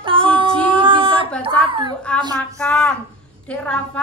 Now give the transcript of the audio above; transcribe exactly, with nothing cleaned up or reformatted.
Siji bisa baca doa makan. Dek Rafa.